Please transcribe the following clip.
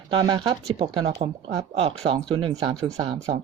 ต่อมาครับ 16 ธันวาคมครับออก 201 303 2